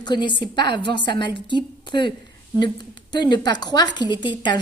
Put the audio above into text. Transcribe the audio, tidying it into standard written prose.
Connaissait pas avant sa maladie peut ne pas croire qu'il était un.